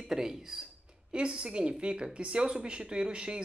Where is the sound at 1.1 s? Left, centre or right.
Right.